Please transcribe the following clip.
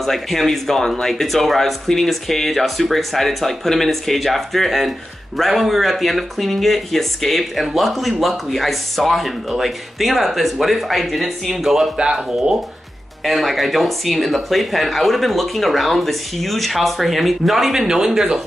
Was like, Hammy's gone, like it's over. I was cleaning his cage. I was super excited to like put him in his cage after, and right when we were at the end of cleaning it, he escaped. And luckily, I saw him though. Like, think about this. What if I didn't see him go up that hole and like I don't see him in the playpen? I would have been looking around this huge house for Hammy, not even knowing there's a